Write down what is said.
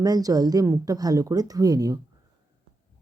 জল দিয়ে মুখটা ভালো করে ধুয়ে নিও।